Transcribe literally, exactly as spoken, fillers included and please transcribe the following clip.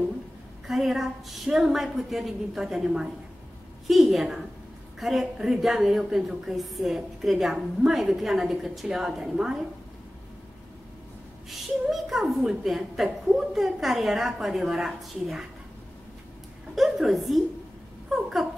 Care era cel mai puternic din toate animalele. Hiena, care râdea mereu pentru că se credea mai vicleană decât celelalte animale, și mica vulpe tăcută, care era cu adevărat cireată. Într-o zi au capturat.